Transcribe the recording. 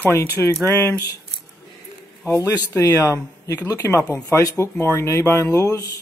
22 grams. I'll list the, you can look him up on Facebook, Maurie Kneebone Lures.